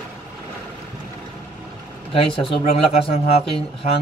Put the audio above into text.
Guys, sa sobrang lakas ng hangin.